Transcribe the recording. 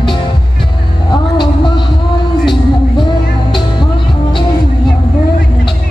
All of my heart is in Havana. My heart is in Havana.